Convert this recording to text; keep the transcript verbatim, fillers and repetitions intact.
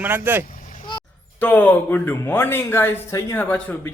નાખ દે. તો good morning guys, થઈ ગયું પાછું.